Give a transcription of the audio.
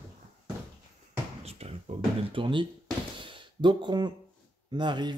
J'espère ne pas vous donner le tournis. Donc on arrive.